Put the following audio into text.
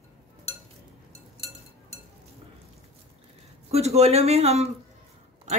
कुछ गोलों में हम